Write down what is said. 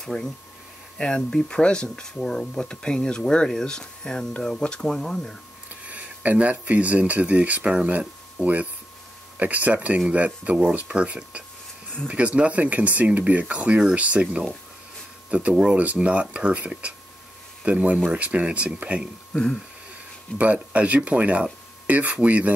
And be present for what the pain is, where it is, and what's going on there. And that feeds into the experiment with accepting that the world is perfect. Because nothing can seem to be a clearer signal that the world is not perfect than when we're experiencing pain. But as you point out, if we then